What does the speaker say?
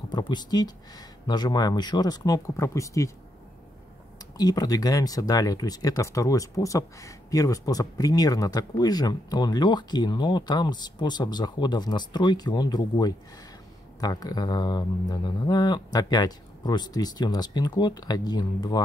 Пропустить. Нажимаем еще раз кнопку «Пропустить». И продвигаемся далее. То есть это второй способ. Первый способ примерно такой же. Он легкий, но там способ захода в настройки, он другой. Так, опять просит ввести у нас пин-код. 1, 2,